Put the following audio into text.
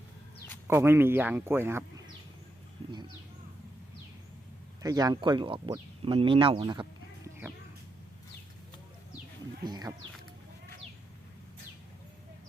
ก็ไม่มียางกล้วยนะครับ นี่ครับ ถ้ายางกล้วยออกบดมันไม่เน่านะครับนี่ครับ นี่ครับ